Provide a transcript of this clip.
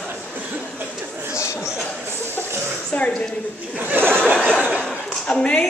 Sorry, Jenny. A May